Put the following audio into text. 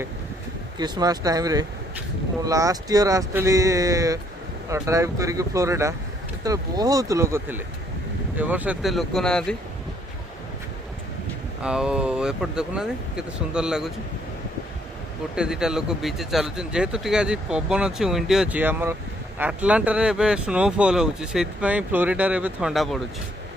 Christmas ଟାଇମ୍ରେ ମୁଁ last year ଆସିଥିଲି ଡ୍ରାଇଭ୍ କରିକି ଫ୍ଲୋରିଡ଼ା, ସେତେବେଳେ ବହୁତ ଲୋକ ଥିଲେ। ଏ ବର୍ଷ ଏତେ ଲୋକ ନାହାନ୍ତି। ଆଉ ଏପଟେ ଦେଖୁନାହାନ୍ତି କେତେ ସୁନ୍ଦର ଲାଗୁଛି। ଗୋଟେ ଦୁଇଟା ଲୋକ ବିଚ୍ ଚାଲୁଛନ୍ତି। ଯେହେତୁ ଟିକେ ଆଜି ପବନ ଅଛି, ୱିଣ୍ଡି ଅଛି। ଆମର ଆଟଲାଣ୍ଟାରେ ଏବେ ସ୍ନୋଫଲ୍ ହେଉଛି, ସେଇଥିପାଇଁ ଫ୍ଲୋରିଡ଼ାରେ ଏବେ ଥଣ୍ଡା ପଡ଼ୁଛି।